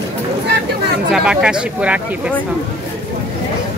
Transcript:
Temos abacaxi por aqui, pessoal.